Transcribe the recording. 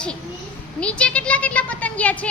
નીચે કેટલા કેટલા પતંગિયા છે?